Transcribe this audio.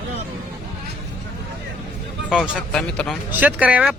पाहू शकता मित्रांनो, शेतकरी.